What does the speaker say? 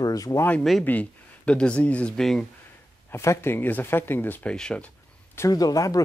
Why maybe the disease is affecting this patient, to the laboratory.